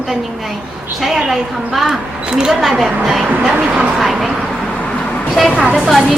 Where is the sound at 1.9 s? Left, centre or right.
Right.